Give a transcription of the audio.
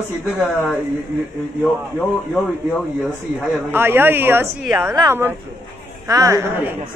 这个鱿鱼游戏，还有那个哦，鱿鱼游戏哦，那我们啊。